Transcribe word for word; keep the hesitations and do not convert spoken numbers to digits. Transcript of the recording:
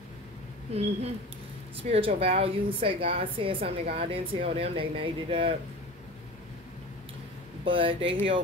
Mm-hmm. Spiritual values say God said something God didn't tell them. They made it up. But they held.